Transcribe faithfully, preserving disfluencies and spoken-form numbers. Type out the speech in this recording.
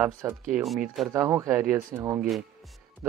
आप सबके? उम्मीद करता हूँ खैरियत से होंगे।